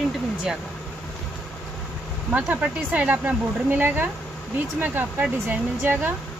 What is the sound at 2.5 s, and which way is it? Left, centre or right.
Speech, right.